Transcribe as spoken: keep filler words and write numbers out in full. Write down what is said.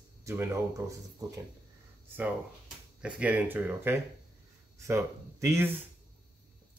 during the whole process of cooking. So let's get into it, okay? So these